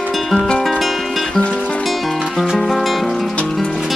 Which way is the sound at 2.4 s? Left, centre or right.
Centre.